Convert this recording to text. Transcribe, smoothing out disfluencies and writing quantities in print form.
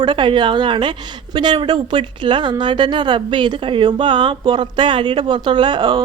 കൂടെ കഴുകാവുന്നതാണ്. ഇപ്പോൾ ഞാനിവിടെ ഉപ്പിട്ടിട്ടില്ല. നന്നായിട്ട് തന്നെ റബ്ബ് ചെയ്ത് കഴിയുമ്പോൾ ആ പുറത്തെ അരിയുടെ പുറത്തുള്ള